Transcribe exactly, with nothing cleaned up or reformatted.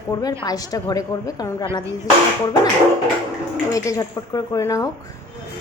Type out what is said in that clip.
করবে আর পায়েসটা ঘরে করবে, কারণ রান্না দিয়ে সেটা করবে না। তো এটা ঝটপট করে করে না হোক।